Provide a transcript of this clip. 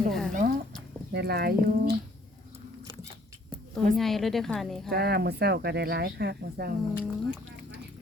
โดนเนาะได้หลายอยู่ ตัวใหญ่เลยเด้อค่ะนี่ค่ะ จ้ามื้อเช้าก็ได้หลายคักมื้อเช้า อืม